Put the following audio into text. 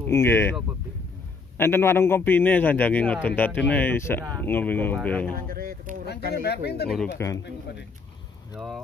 Nggih. Enten warung kopine sanjange ngoten, dadine iso ngombe-ngombe. Urukan.